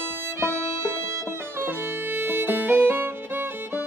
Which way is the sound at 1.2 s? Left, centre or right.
Right.